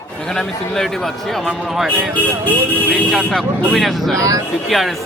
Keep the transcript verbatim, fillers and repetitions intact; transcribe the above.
এখানে আমি সিমিলারিটি পাচ্ছি। আমার মনে হয় গ্রিন চাটটা খুবই নেসেসারি ফিফটি আর।